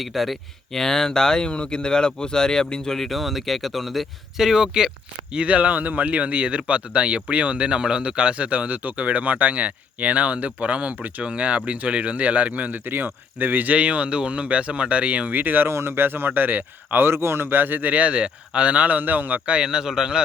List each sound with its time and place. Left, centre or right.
0.0 s speech: centre
5.3 s speech: right
15.4 s speech: right
15.7 s speech: right
17.1 s speech: right
19.5 s a man's voice: centre